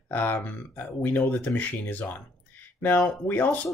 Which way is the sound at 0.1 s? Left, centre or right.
Left.